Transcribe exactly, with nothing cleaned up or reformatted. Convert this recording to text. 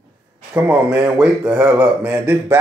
Come on, man. Wake the hell up, man. This